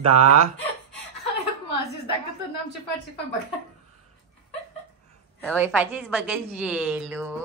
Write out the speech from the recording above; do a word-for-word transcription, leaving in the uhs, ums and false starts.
Da. Hai, acum am zis, dacă tot n-am ce face, fac băgare. Voi faceți băgăjelul.